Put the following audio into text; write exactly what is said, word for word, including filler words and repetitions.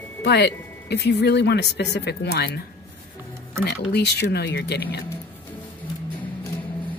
But if you really want a specific one, then at least you'll know you're getting it.